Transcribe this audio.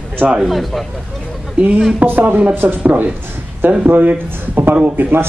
Czajny. I postanowił napisać projekt. Ten projekt poparło 15